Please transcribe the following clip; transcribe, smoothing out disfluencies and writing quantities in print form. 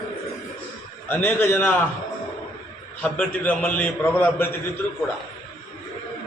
ಅನೇಕ ಜನ ಅಭ್ಯರ್ಥಿಗಳು ನಮ್ಮಲ್ಲಿ ಪ್ರಬಲ ಅಭ್ಯರ್ಥಿಗಳಿದ್ದರೂ ಕೂಡ.